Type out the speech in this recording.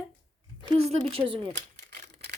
Hızlı bir çözüm yapayım.